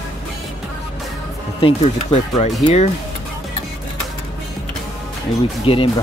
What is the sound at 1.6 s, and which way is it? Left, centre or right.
Speech, left.